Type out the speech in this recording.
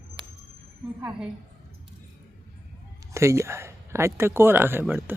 થઈ જાય. આજ તો કોરા હે બળતા.